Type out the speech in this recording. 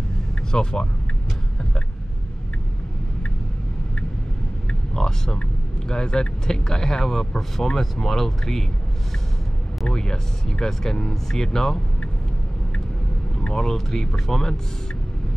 So far. Awesome. Guys, I think I have a Performance Model 3. Oh yes, you guys can see it now. Model 3 Performance.